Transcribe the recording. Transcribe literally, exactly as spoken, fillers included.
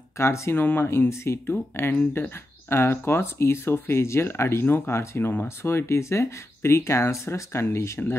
Carcinoma in situ and uh, cause esophageal adenocarcinoma. So it is a precancerous condition.